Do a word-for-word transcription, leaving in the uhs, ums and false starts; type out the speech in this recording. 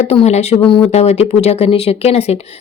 तुम्हाला शुभ मुहूर्तावरती पूजा करणे शक्य नसेल.